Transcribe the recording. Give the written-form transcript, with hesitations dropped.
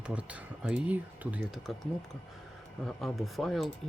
Import AI, тут є така кнопка, або файл.